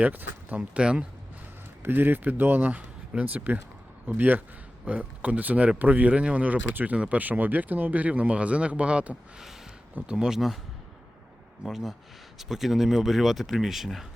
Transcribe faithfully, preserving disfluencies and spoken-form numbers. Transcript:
Там тен підігрів піддона. В принципі, об'єкт, е, кондиціонери провірені, вони вже працюють не на першому об'єкті на обігрів, на магазинах багато. Тобто можна, можна спокійно ними обігрівати приміщення.